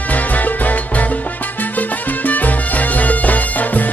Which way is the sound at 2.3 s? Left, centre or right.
Left.